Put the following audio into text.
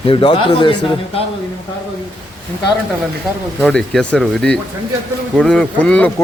ನೀವು ಡಾಕ್ಟರ್ ಹೆಸರು? ನೀವು ಕಾರ್ ಹೋಗಿ, ನಿಮ್ಮ ಕಾರ್ ಹೋಗಿ, ನಿಮ್ಮ ಕಾರ್ ಉಂಟಲ್ಲ ಅಲ್ಲಿ, ಕಾರ್ ಹೋಗಿ. ನೋಡಿ, ಕೆಸರು ಇಡೀ ಕುಡಿದು ಫುಲ್.